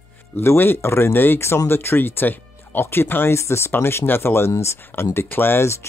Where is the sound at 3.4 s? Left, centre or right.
Left.